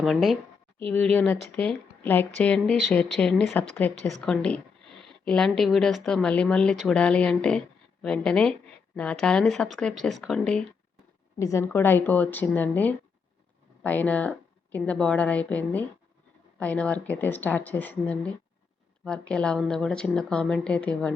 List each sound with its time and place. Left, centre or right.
0.0 s speech: centre
11.3 s speech: centre